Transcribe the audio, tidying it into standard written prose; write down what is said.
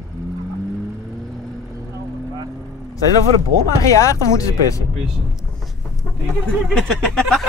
Zijn ze nou voor de boom aangejaagd of moeten ze pissen? Pissen.